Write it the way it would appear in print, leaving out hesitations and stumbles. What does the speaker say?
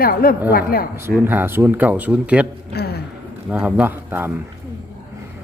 แล้วเริ่มกวาดแล้ว 05 09 07 นะครับเนาะตาม